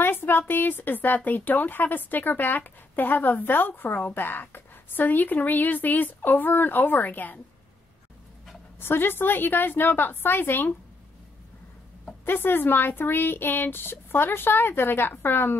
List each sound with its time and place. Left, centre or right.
0.0 s speech: left
8.7 s speech: left
12.3 s speech: left